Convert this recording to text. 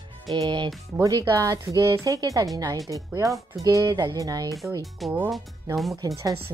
예, 머리가 2개, 3개 달린 아이도 있고요. 2개 달린 아이도 있고 너무 괜찮습니다.